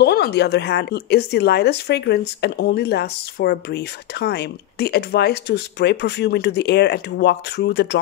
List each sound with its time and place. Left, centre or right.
0.0 s speech: left